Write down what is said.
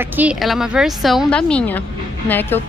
Aqui, ela é uma versão da minha, né, que eu